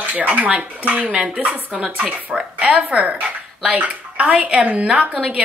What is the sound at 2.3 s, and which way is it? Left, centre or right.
Speech, centre.